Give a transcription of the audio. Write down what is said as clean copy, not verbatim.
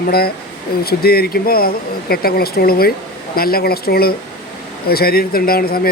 നമ്മുടെ ശുദ്ധീകരിക്കുമ്പോൾ കെട്ട കൊളസ്ട്രോൾ പോയി നല്ല കൊളസ്ട്രോൾ ശരീരത്തിലുണ്ടാകുന്ന സമയത്ത്.